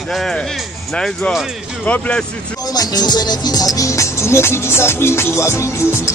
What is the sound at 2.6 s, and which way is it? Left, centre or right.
Music, left.